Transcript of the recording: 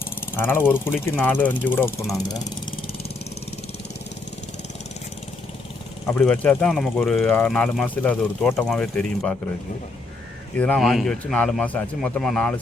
அதனால் ஒரு குழிக்கு 4 5 கூட வைப்போம் நாங்கள். அப்படி வச்சா தான் நமக்கு ஒரு 4 மாதத்தில் அது ஒரு தோட்டமாகவே தெரியும் பார்க்குறதுக்கு. இதெல்லாம் வாங்கி வச்சு 4 மாதம் ஆச்சு. மொத்தமாக 4.